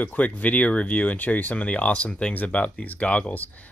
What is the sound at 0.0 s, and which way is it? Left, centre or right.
Speech, left.